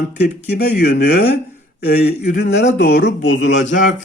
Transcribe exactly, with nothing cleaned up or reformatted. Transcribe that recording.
Tepkime yönü e, ürünlere doğru bozulacak.